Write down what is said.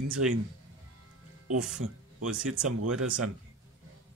Unseren Offen, was jetzt am Ruder sind.